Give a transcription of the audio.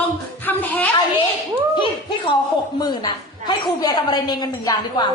ทำแท้ เอางี้พี่ขอ60,000อ่ะ ให้ครูเบียร์ทำอะไรเนงกันหนึ่งอย่างดีกว่า